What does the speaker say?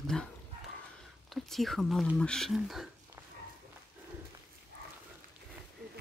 Да. Тут тихо, мало машин.